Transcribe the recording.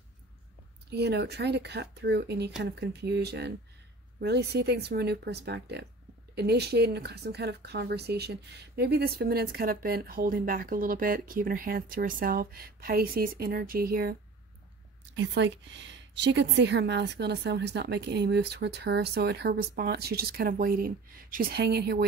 You know, trying to cut through any kind of confusion, really see things from a new perspective, initiating some kind of conversation. Maybe this feminine's kind of been holding back a little bit, keeping her hands to herself. Pisces energy here. It's like she could see her masculine as someone who's not making any moves towards her. So in her response, she's just kind of waiting. She's hanging here waiting.